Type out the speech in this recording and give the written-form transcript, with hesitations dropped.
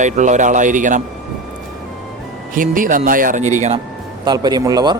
ആയിട്ടുള്ള ഒരാളായിരിക്കണം. ഹിന്ദി നന്നായി അറിഞ്ഞിരിക്കണം. താല്പര്യമുള്ളവർ.